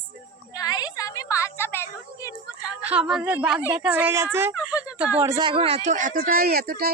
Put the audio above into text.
Guys, আমি বাচ্চা balloon কিনবো। আমাদের বাঘ দেখা হয়ে গেছে। তো বর্ষা এখন এতটাই।